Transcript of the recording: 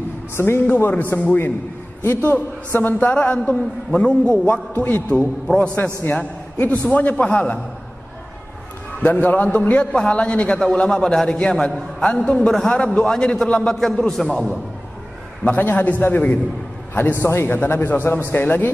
Seminggu baru disembuhin. Itu sementara antum menunggu waktu itu, prosesnya, itu semuanya pahala. Dan kalau antum lihat pahalanya nih, kata ulama, pada hari kiamat, antum berharap doanya diterlambatkan terus sama Allah. Makanya hadis Nabi begitu. Hadis sahih, kata Nabi SAW sekali lagi,